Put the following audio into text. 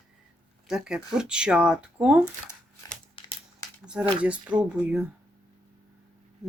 Таке курчатко. Зараз я спробую.